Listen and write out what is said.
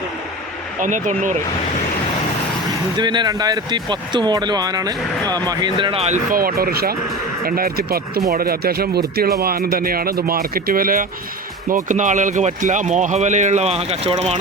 1.90. ഇത് പിന്നെ 2010 മോഡൽ വാഹനമാണ്. മഹീന്ദ്രയുടെ alpha autorickshaw 2010 model. അത്യാവശ്യം വൃത്തിയുള്ള വാഹനം തന്നെയാണ്. ഇത് മാർക്കറ്റ് വില നോക്കുന്ന ആളുകൾക്ക് പറ്റില്ല, മോഹവിലയുള്ള കച്ചവടമാണ്.